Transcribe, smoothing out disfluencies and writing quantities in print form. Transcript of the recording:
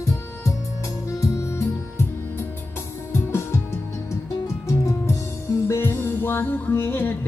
Bên quán khuya.